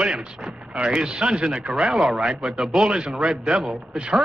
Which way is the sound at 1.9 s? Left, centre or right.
Centre.